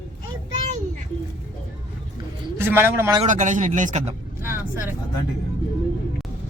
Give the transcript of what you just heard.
చూసి మనం కూడా గణేష్ ఇట్లా వేసుకొద్దాం. సరే. అదండి.